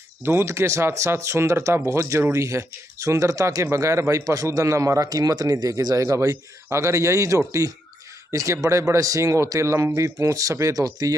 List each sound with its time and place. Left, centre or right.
0.2 s speech: right